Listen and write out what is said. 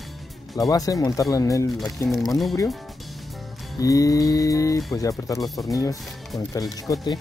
La base, montarla aquí en el manubrio y pues ya apretar los tornillos, conectar el chicote.